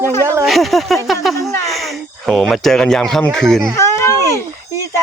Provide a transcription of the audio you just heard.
อย่างเยอะเลย โหมาเจอกันยามค่ำคืน ใช่ดีใจ